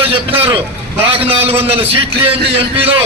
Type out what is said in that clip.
చెప్పినారు, నాకు 400 సీట్లు ఏంటి ఎంపీలో.